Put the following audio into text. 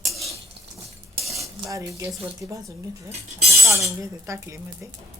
बारीक गॅसवरती भाजून घेतले. आता काढून घेते ताटलीमध्ये.